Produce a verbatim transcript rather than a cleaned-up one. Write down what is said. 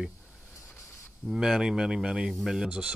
Many, many, many millions of